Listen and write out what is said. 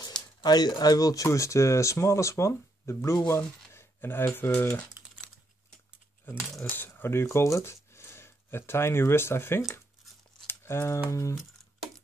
I will choose the smallest one, the blue one, and I have how do you call it? A tiny wrist, I think.